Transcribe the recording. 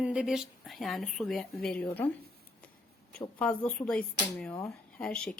Şimdi bir yani su veriyorum. Çok fazla su da istemiyor. Her şekilde.